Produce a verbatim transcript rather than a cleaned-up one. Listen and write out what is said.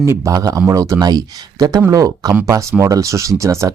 బాగా అమ్ముడవుతున్నాయి. గతంలో compass model సృష్టించిన.